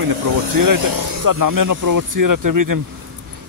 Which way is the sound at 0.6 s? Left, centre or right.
Right.